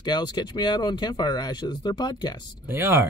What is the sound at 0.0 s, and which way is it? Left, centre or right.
Speech, centre.